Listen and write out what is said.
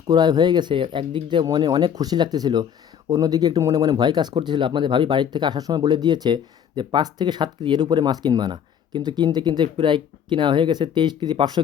ক্রয় হয়ে গেছে। একদিক দিয়ে মনে অনেক খুশি লাগতেছিল, অন্যদিকে একটু মনে মনে ভয় কাজ করতেছিল। আপনাদের ভাবি বাড়ির থেকে আসার সময় বলে দিয়েছে যে 5 থেকে 7 কেজি এর উপরে মাছ কিনবা না, কিন্তু কিনতে কিনতে প্রায় কিনা হয়ে গেছে 23 কেজি 500।